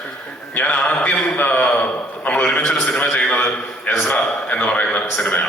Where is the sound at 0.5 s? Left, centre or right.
Left.